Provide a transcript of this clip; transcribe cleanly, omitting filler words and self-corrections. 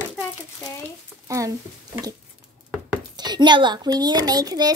Patrick's Day. Okay. Now look, we need to make this.